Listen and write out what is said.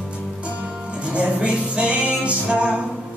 And everything's loud.